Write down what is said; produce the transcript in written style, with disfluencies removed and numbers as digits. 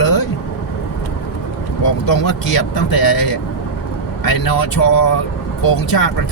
เลย บอกตรงว่าเกลียดตั้งแต่ ไอ้นช โกงชาติมัน